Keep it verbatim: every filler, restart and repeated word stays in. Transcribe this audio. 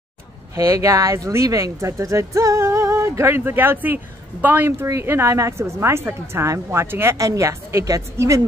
Hey guys, leaving da, da, da, da, Guardians of the Galaxy Volume three in IMAX. It was my second time watching it, and yes, it gets even